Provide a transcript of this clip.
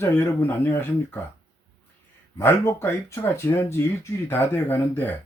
여러분 안녕하십니까? 말복과 입추가 지난 지 일주일이 다 되어 가는데